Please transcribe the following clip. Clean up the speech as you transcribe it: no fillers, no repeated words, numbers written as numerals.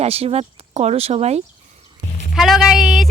আশীর্বাদ করো সবাই। Hello guys.